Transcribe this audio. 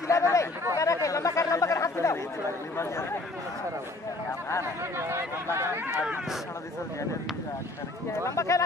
लंबा कर, लंबा कर, हाथ। लंबा खेल।